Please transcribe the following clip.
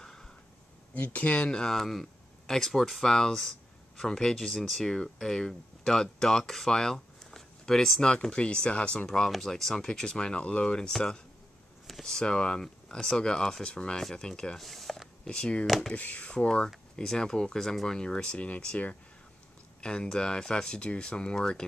You can export files from Pages into a .doc file, but it's not complete. You still have some problems, like some pictures might not load and stuff. So I still got Office for Mac. I think if for example, because I'm going to university next year, and if I have to do some work.